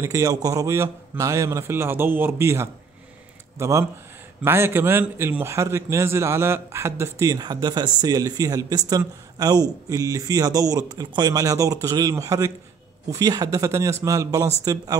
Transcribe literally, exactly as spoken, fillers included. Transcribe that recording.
ميكانيكية أو كهربيه، معايا منافله هدور بيها. تمام. معايا كمان المحرك نازل على حدافتين، حدافه أساسية اللي فيها البستن أو اللي فيها دوره القائم عليها دوره تشغيل المحرك، وفي حدافه تانية اسمها ال balance tip. أو.